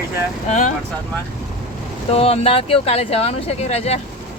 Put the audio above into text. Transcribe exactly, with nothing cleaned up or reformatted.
છે હા. વરસાદમાં. તો અમદાવાદ કેવું, કાલે જવાનું છે કે રજા?